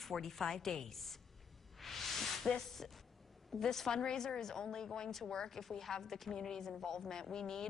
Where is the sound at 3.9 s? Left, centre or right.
Left.